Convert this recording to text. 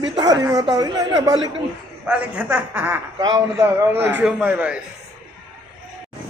Bitahan yung mga tao. Ina, balik na. Balik na ta. Kaon na ta, kaon na siomay, guys.